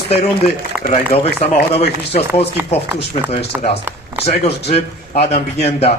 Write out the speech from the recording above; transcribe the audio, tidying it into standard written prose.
Tej rundy rajdowych samochodowych Mistrzostw Polski. Powtórzmy to jeszcze raz. Grzegorz Grzyb, Adam Binięda.